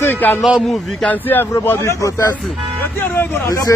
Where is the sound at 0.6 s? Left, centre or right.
Centre.